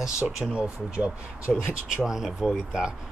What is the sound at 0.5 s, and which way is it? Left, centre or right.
Speech, right.